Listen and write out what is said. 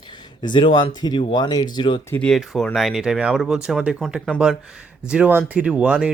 01318038498। আমি আবার বলছি, আমাদের কন্ট্যাক্ট নাম্বার 01318।